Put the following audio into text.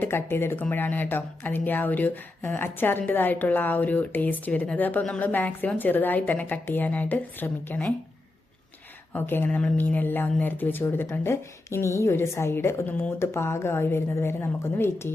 Cut ചെയ്തെടുക്കുമ്പോഴാണ് കേട്ടോ അതിന്റെ ആ ഒരു അച്ചാറിന്റെതായിട്ടുള്ള ആ ഒരു ടേസ്റ്റ് വരുന്നത്. അപ്പം നമ്മൾ മാക്സിമം ചെറുതായി തന്നെ കട്ട് ചെയ്യാനായിട്ട് ശ്രമിക്കണേ. ഓക്കെ, അങ്ങനെ നമ്മൾ മീനെല്ലാം ഒന്ന് നിരത്തി വെച്ച് കൊടുത്തിട്ടുണ്ട്. ഇനി ഈ ഒരു സൈഡ് ഒന്ന് മൂത്ത് പാകമായി വരുന്നത് വരെ നമുക്കൊന്ന് വെയിറ്റ് ചെയ്യാം.